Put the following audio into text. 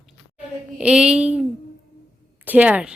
এই চেয়ার।